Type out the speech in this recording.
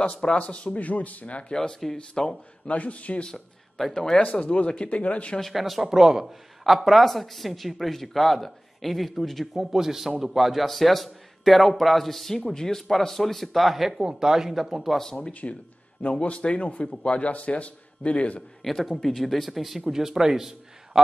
Das praças sub júdice, né? Aquelas que estão na justiça. Tá? Então essas duas aqui têm grande chance de cair na sua prova. A praça que se sentir prejudicada em virtude de composição do quadro de acesso terá o prazo de 5 dias para solicitar a recontagem da pontuação obtida. Não gostei, não fui para o quadro de acesso, beleza. Entra com pedido aí, você tem 5 dias para isso.